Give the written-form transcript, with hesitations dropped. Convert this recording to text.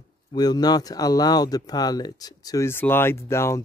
will not allow the pallet to slide down.